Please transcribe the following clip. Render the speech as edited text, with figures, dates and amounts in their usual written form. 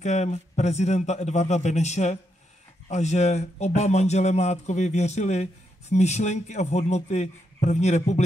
Prezidenta Edvarda Beneše a že oba manželé Mládkovi věřili v myšlenky a v hodnoty první republiky.